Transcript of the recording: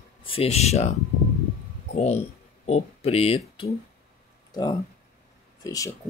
Fechar com o preto, tá? Fecha com